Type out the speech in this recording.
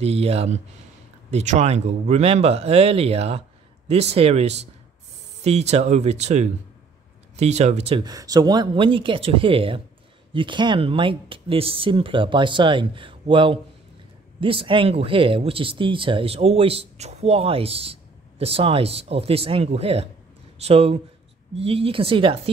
the triangle. Remember earlier, this here is theta over 2. Theta over 2. So when you get to here, you can make this simpler by saying, well, this angle here, which is theta, is always twice the size of this angle here. So you can see that.